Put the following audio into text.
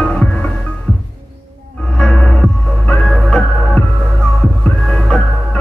(no speech)